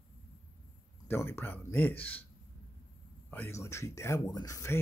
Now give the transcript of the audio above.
The only problem is, are you going to treat that woman fair?